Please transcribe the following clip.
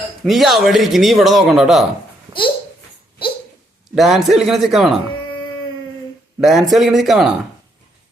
നീ അവിടെ ഇരിക്കും, നീ ഇവിടെ നോക്കണ്ട കേട്ടോ. ഡാൻസ് കളിക്കണ ചിക്കൻ വേണോ? ഡാൻസ് കളിക്കണ ചിക്കൻ വേണോ?